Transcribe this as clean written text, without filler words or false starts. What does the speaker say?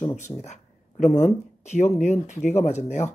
높습니다. 그러면 기역, 니은 두 개가 맞았네요.